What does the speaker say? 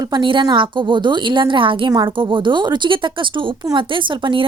ಸ್ವಲ್ಪ ನೀರನ್ನು ಹಾಕೋಬೋದು, ಇಲ್ಲಾಂದರೆ ಹಾಗೆ ಮಾಡ್ಕೋಬೋದು. ರುಚಿಗೆ ತಕ್ಕಷ್ಟು ಉಪ್ಪು ಮತ್ತು ಸ್ವಲ್ಪ ನೀರನ್ನು.